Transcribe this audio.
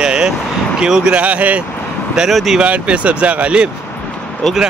है कि उग रहा है दरो दीवार पे सब्ज़ा गालिब, उग रहा।